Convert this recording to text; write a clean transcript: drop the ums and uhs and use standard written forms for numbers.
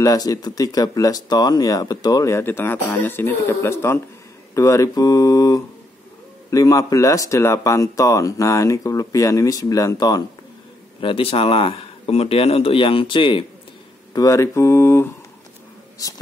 Itu 13 ton ya, betul ya, di tengah-tengahnya sini 13 ton. 2015 8 ton. Nah, ini kelebihan ini 9 ton. Berarti salah. Kemudian untuk yang C 2011.